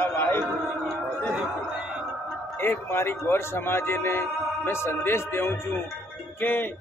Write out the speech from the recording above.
વાહેગુરુ જી કી ફતેહ. એક મારી ગોર સમાજને મેં સંદેશ દઉં છું કે.